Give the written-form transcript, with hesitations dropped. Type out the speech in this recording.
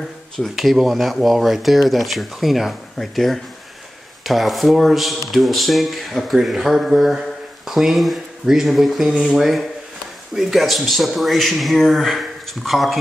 So the cable on that wall right there, that's your clean out right there. Tile floors, dual sink, upgraded hardware, clean, reasonably clean anyway. We've got some separation here, some caulking.